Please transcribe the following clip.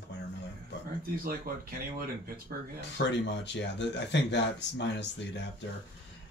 Point or another. But aren't these like what Kennywood and Pittsburgh have? Pretty much, yeah. I think that's minus the adapter.